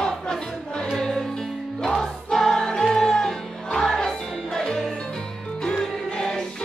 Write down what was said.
Sofrasındayız, dostların arasındayız. Güneş.